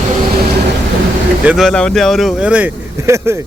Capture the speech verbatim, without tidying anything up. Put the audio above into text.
എന്തുവല്ല അവന്റെ ആ ഒരു ഏറെ.